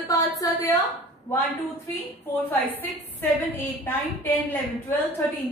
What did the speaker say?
Parts are there. 1, 2, 3, 4, 5, 6, 7, 8, 9, 10, 11, 12, 13,